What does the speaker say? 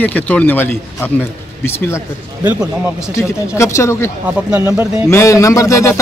कि तोड़ने वाली आप मेरे बिस्मिल्लाह करें। बिल्कुल, हम आपके साथ चलते हैं। कब चलोगे? आप अपना नंबर दें। मैं नंबर दे देता।